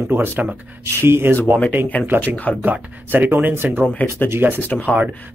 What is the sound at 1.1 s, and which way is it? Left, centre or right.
Speech, right.